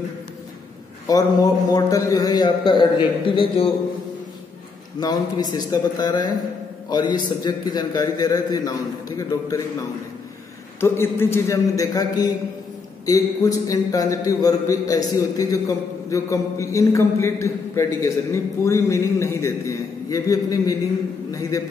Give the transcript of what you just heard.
और मोर्टल जो है ये आपका एडजेक्टिव है जो नाउन की विशेषता बता रहा है और ये सब्जेक्ट की जानकारी दे रहा है, तो ये नाउन है, ठीक है, डॉक्टर एक नाउन है। तो इतनी चीजें हमने देखा कि एक कुछ इंट्रांजिटिव वर्ब भी ऐसी होती है जो इनकम्प्लीट प्रेडिकेशन यानी पूरी मीनिंग नहीं देती है, ये भी अपनी मीनिंग नहीं दे।